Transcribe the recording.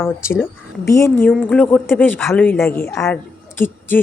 হচ্ছিল। বিয়ের নিয়মগুলো করতে বেশ ভালোই লাগে। আর যে।